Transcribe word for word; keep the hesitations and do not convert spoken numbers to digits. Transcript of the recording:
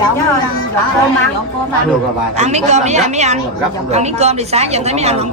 Được rồi bà. Ăn miếng cơm đi mấy anh. Ăn miếng cơm đi, sáng giờ thấy mấy anh không.